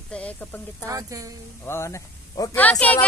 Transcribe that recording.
Te kepenggitan. Oke. Wah, aneh. Oke, oke,